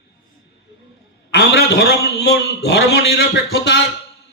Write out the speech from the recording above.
আমরা ধর্ম নিরপেক্ষতার।